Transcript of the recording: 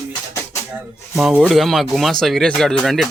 మా ఓడుగా మా గుమాస వీరేష్ గారు చూడండి.